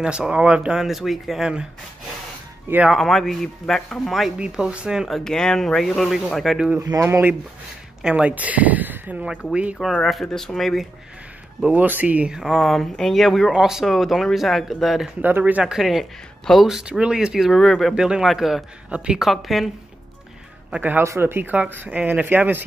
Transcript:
That's all I've done this week, and yeah, I might be back. I might be posting again regularly like I do normally, and like in like a week or after this one maybe, but we'll see. And yeah, we were also, the only reason the other reason I couldn't post really is because we were building like a peacock pen, like a house for the peacocks. And if you haven't seen